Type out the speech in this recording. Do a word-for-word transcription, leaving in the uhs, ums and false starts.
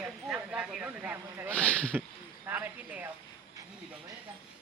น้ำไม่ที่เดียว